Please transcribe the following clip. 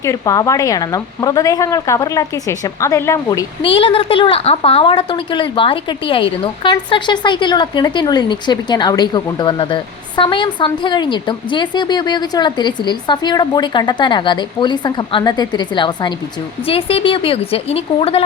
ഒരു പാവാടയാണെന്നും മൃതദേഹങ്ങൾ കവറിലാക്കിയ ശേഷം അതെല്ലാം കൂടി നീല നിറത്തിലുള്ള ആ പാവാട തുണിക്കുള്ളിൽ വാരിക്കെട്ടിയായിരുന്നു കൺസ്ട്രക്ഷൻ സൈറ്റിലുള്ള കിണറ്റിനുള്ളിൽ നിക്ഷേപിക്കാൻ അവിടേക്ക് കൊണ്ടുവന്നത്. സമയം സന്ധ്യ കഴിഞ്ഞിട്ടും JCB ഉപയോഗിച്ചുള്ള തിരച്ചിലിൽ സഫിയയുടെ ബോഡി കണ്ടെത്താനാകാതെ പോലീസ് സംഘം അന്നത്തെ തിരച്ചിൽ അവസാനിപ്പിച്ചു. JCB ഉപയോഗിച്ച് ഇനി കൂടുതൽ